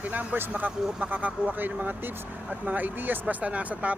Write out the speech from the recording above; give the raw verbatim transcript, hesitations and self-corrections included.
Numbers, makakuha, makakakuha kayo ng mga tips at mga ideas basta nasa tama.